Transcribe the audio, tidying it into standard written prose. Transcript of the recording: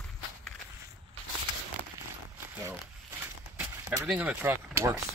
So everything in the truck works.